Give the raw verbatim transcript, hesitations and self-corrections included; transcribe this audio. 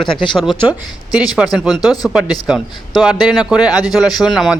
থাকছে সর্বোচ্চ তিরিশ পার্সেন্ট পর্যন্ত সুপার ডিসকাউন্ট। তো আর দেরি না করে আজই চলে আসুন আমাদের।